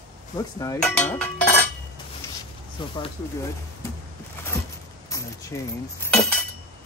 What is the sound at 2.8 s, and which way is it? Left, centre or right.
Speech, centre.